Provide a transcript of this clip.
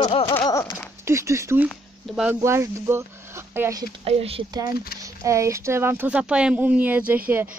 Stój, stój, stój. Dobra, głaszcz go. A ja się ten. Jeszcze wam to zapowiem u mnie, że się.